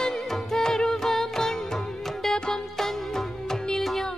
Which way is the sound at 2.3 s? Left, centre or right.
Centre.